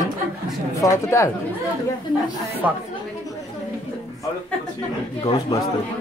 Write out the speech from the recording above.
Valt het uit? Fuck. Ghostbuster.